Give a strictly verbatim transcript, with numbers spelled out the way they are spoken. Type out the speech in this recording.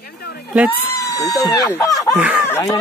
Let's.